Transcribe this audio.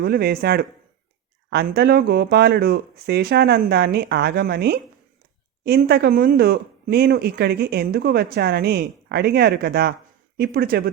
వేశాడు. అంతలో గోపాలుడు శేషానందాన్ని ఆగమని, ఇంతకుముందు నేను ఇక్కడికి ఎందుకు వచ్చానని అడిగారు కదా, ఇప్పుడు.